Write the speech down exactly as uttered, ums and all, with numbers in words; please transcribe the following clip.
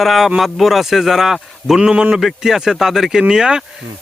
যারা মাতবর আছে, যারা গণ্যমান্য ব্যক্তি আছে, তাদেরকে নিয়ে।